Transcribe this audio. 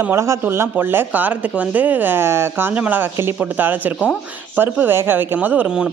மிளகாத்தூள்லாம் போடல. காரத்துக்கு வந்து காஞ்ச மிளகா கிள்ளி போட்டு தாளிச்சிருக்கோம். பருப்பு வேக வைக்கும் போது ஒரு 3.